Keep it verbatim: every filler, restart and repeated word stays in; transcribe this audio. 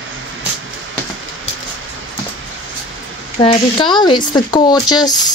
There we go, it's the gorgeous.